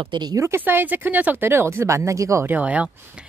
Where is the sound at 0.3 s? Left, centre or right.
Right.